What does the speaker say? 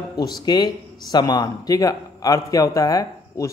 उसके समान, ठीक है। अर्थ क्या होता है?